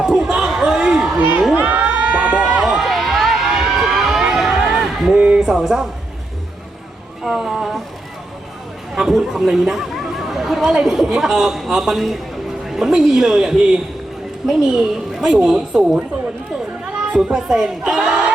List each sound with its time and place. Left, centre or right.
0.0 s a sound: centre
0.4 s a sound: centre
1.5 s crowd: right
2.4 s run: right
2.6 s run: centre
4.2 s crowd: centre
5.4 s a man's voice: centre
7.3 s a sound: centre
9.0 s a man's voice: centre
16.8 s children playing: centre
17.3 s a man's voice: centre